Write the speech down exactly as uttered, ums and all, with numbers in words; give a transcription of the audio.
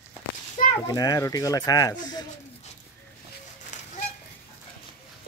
সকিনা রুটি কলা খাস?